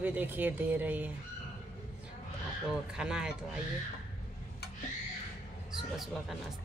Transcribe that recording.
भी देखिए दे रही है। आप लोगों को खाना है तो आइए, सुबह सुबह का नाश्ता।